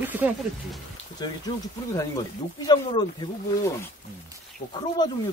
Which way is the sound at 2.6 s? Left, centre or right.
Centre.